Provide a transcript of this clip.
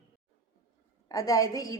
അതായത് ഈ